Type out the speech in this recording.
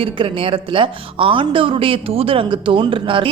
இருக்கிற நேரத்துல ஆண்டவருடைய தூதர் அங்கு தோன்றினார்.